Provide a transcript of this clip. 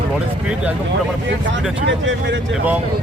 Lorry speed একদম পুরো মানে ফুল স্পিডে ছিল এবং।